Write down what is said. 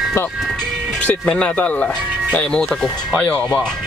No, sit mennään tällä. Ei muuta kuin ajoa vaan.